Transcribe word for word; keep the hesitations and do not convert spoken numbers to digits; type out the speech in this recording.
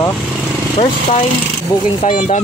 First time booking tayo. Ang dami.